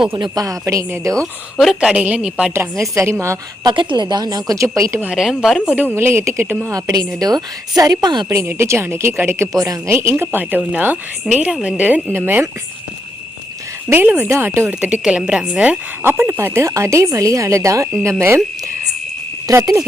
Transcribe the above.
போகணும்ப்பா அப்படின்னதும் ஒரு கடையில் நிப்பாட்டுறாங்க. சரிம்மா, பக்கத்தில் தான், நான் கொஞ்சம் போயிட்டு வரேன், வரும்போது உங்களை ஏற்றிக்கட்டுமா அப்படின்னதும் சரிப்பா அப்படின்னுட்டு ஜானகி கடைக்கு போகிறாங்க. இங்கே பார்த்தோம்னா நேராக வந்து நம்ம வேலு வந்து ஆட்டோ எடுத்துட்டு கிளம்புறாங்க. அப்படின்னு பார்த்து அதே வழியால தான் நம்ம ரத்தின.